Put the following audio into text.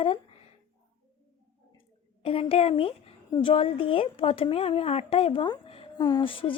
এখানটায় আমি জল দিয়ে প্রথমে আমি আটা এবং সুজি।